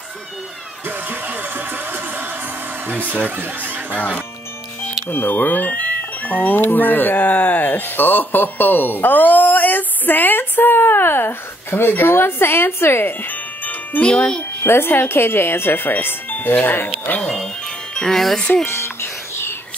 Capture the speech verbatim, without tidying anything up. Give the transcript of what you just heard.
Three seconds. Wow. What in the world? Oh my gosh. Oh. Oh, it's Santa. Come here, guys. Who wants to answer it? Me. You want, let's have K J answer first. Yeah. All right. Oh. All right, let's see.